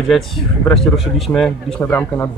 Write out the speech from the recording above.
Wreszcie ruszyliśmy, biliśmy bramkę na